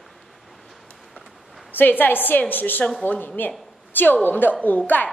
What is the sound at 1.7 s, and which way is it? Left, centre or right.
A woman's voice, left.